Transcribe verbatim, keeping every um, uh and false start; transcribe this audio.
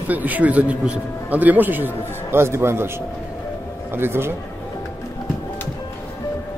Еще из одних плюсов. Андрей, можешь еще закрутить? Давай сгибаем дальше. Андрей, держи.